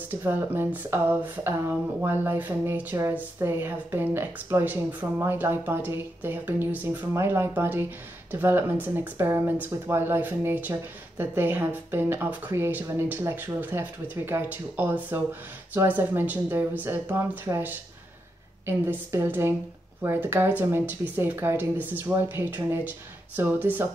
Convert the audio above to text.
Developments of wildlife and nature as they have been exploiting from my Lightbody, they have been using from my Lightbody developments and experiments with wildlife and nature that they have been of creative and intellectual theft with regard to also. So as I've mentioned, there was a bomb threat in this building where the guards are meant to be safeguarding. This is royal patronage. So this up